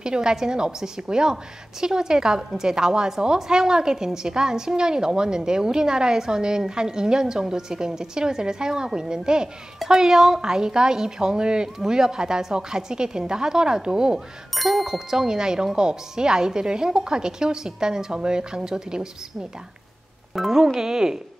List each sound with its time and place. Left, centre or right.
0.0 s a woman's voice: right
14.7 s a woman's voice: centre
20.5 s a woman's voice: right